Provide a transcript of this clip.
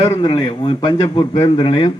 பேருந்து நிலையம், பஞ்சப்பூர் பேருந்து நிலையம்.